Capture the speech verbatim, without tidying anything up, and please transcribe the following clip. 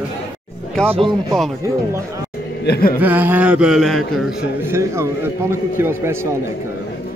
Kaboom pannenkoek. We hebben lekker gegeten. Oh, het pannenkoekje was best wel lekker.